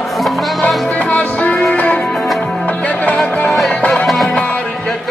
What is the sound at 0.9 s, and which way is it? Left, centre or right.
Music, left.